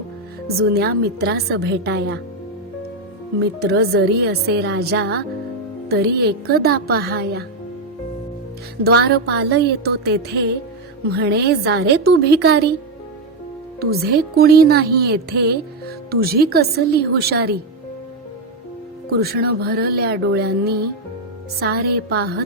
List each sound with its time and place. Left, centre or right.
0.5 s a woman's voice: right
3.4 s a woman's voice: right
8.8 s a woman's voice: right
13.9 s speech: right
19.1 s speech: right